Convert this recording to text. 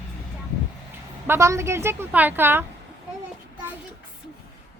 Babam da gelecek mi parka? Evet, gelecek kızım.